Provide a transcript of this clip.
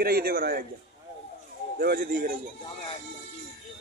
रही है, देखो राजा, देखो जी दिख रही है।